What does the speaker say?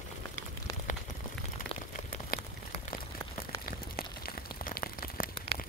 (no speech)